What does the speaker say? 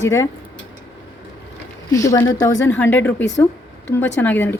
ಇದೆ. ಇದು ಬಂದು 1100 ರುಪೀಸು. ತುಂಬ ಚೆನ್ನಾಗಿದೆ ನೋಡಿ.